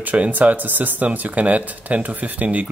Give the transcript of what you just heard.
Inside the systems you can add 10 to 15 degrees.